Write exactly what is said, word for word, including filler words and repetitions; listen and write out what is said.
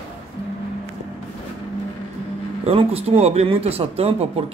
Eu não costumo abrir muito essa tampa porque